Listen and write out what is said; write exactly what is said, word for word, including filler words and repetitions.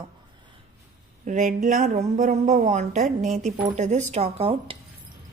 ரெட்லாம் ரொம்ப ரொம்ப வாண்டட். நேத்தி போட்டது ஸ்டாக் அவுட்.